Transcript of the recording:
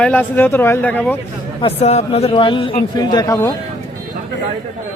Royal আছে যেহেতু royal দেখাবো। আচ্ছা, আপনাদের রয়্যাল এনফিল্ড দেখাবো।